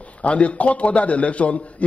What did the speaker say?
And the court-ordered election.